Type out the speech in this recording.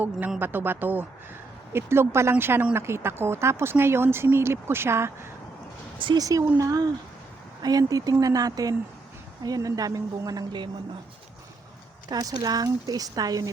Ng bato-bato. Itlog pa lang siya nung nakita ko. Tapos ngayon, sinilip ko siya. Sisiw na. Ayan, titingnan natin. Ayan, ang daming bunga ng lemon. Oh. Kaso lang, tiis tayo nito.